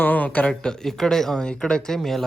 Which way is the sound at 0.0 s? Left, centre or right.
Centre.